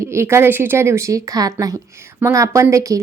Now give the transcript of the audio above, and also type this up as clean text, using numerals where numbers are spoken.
एकादशीच्या दिवशी खात नाही. मग आपण देखील.